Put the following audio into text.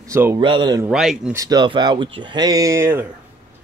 So rather than writing stuff out with your hand or